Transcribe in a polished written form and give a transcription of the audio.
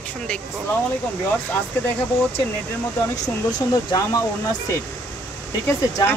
দেখবো। আসসালামু আলাইকুম ভিউয়ার্স, আজকে দেখাবো হচ্ছে নেটের মধ্যে অনেক সুন্দর সুন্দর জামা ওড়নার সেট, ঠিক আছে? জামা।